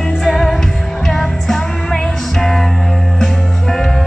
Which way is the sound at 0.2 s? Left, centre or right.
Centre.